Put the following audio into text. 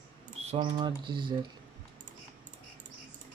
Sonra dizel.